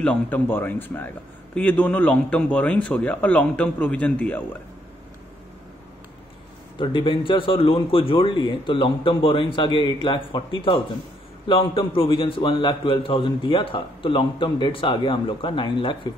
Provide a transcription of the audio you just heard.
Long term borrowings में आएगा। तो ये दोनों long term borrowings हो गया और long term provision दिया हुआ है। तो डिबेंचर्स और लोन को जोड़ लिए तो long term borrowings आ गया 8,40,000, long term provisions 1,12,000 दिया था, तो long term dates आ गया हम लोग का 9,50।